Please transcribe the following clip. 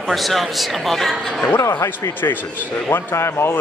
Ourselves above it. And what about high-speed chases? At one time, all